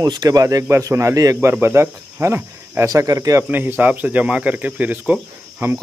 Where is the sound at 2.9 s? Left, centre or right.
Right.